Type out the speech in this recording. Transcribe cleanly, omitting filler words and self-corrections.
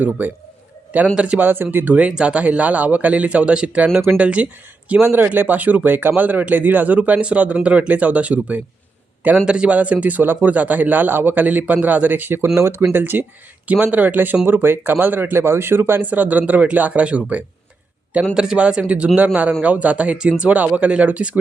रुपये. त्यानंतरची बाजार समिती धुळे, जात आहे लाल, आवक आलेली 1493 क्विंटलची, किमान दर भेटले 500 रुपये, कमाल दर भेटले 1500 रुपये आणि सर्वात दर भेटले 1400 रुपये. त्यानंतरची बाजार समिती सोलापूर, जात आहे लाल, आवक आलेली 15,189 क्विंटलची, किमान दर भेटले 100 रुपये, कमाल दर भेटले 2200 रुपये आणि सर्वात दर भेटले 1100 रुपये. त्यानंतरची बाजार समिती जुन्नर नारायणगाव, जात आहे चिंचवड, आवक आलेली 38.